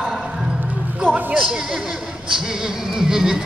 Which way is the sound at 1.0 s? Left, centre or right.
Left.